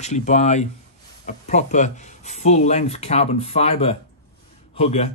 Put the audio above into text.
Actually buy a proper full-length carbon fibre hugger.